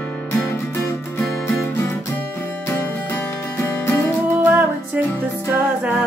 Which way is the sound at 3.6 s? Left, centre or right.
Left.